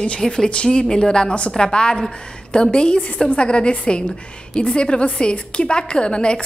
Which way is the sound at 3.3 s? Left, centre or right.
Left.